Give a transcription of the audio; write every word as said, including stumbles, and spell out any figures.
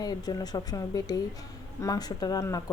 এর জন্য সবসময় বেটেই মাংসটা রান্না।